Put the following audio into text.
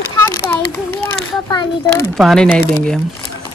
थक गए, इसलिए हमको पानी दो। पानी नहीं देंगे हम।